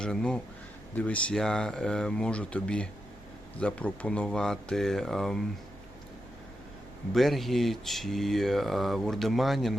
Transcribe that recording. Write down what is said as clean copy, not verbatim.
Ну, дивись, я можу тобі запропонувати Бергі чи Вордемані.